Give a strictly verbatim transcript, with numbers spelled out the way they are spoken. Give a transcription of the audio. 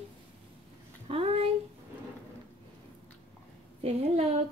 Hi. Say hello.